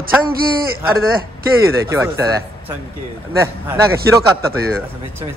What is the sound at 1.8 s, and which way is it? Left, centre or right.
A man's voice, centre.